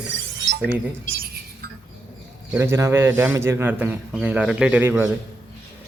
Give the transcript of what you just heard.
எரியுது. எரிஞ்சுனாவே டேமேஜ் இருக்குன்னு அர்த்தங்க. ஓகேங்களா? Red light எரியக்கூடாது.